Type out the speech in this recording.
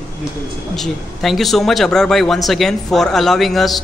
Detail से बात। जी, thank you so much Abrar भाई once again for allowing us.